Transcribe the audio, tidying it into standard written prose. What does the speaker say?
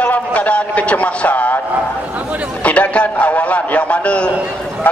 Dalam keadaan kecemasan, tindakan awalan yang mana.